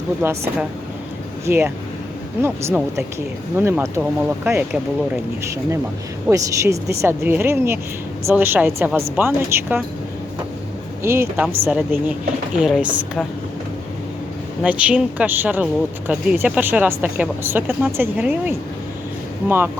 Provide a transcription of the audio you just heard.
Будь ласка, є. Ну, знову таки, ну нема того молока, яке було раніше. Нема. Ось 62 гривні, залишається у вас баночка, і там всередині іриска. Начинка шарлотка. Дивіться, я перший раз таке 115 гривень. Мак.